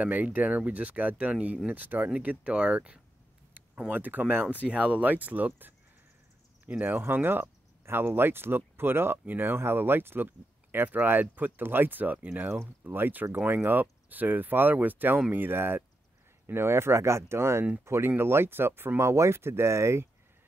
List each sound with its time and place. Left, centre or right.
0.0 s speech: right
3.9 s speech: right
4.6 s speech: right
9.2 s speech: right
18.9 s speech: right